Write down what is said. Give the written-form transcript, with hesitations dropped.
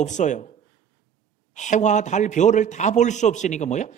없어요. 해와 달, 별을 다 볼 수 없으니까 뭐야?